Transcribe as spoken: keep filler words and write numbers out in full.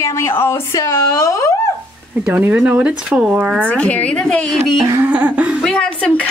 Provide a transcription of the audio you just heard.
Family also. I don't even know what it's for. To carry the baby. We have some